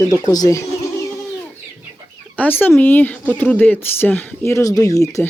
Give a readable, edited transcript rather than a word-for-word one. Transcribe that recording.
До кози. А самі потрудитися і роздоїти.